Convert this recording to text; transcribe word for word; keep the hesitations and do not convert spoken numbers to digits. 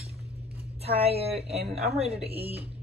Tired and I'm ready to eat.